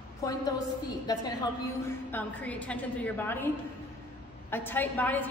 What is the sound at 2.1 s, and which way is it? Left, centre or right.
A woman's voice, centre.